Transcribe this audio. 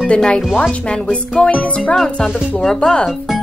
The night watchman was going his rounds on the floor above.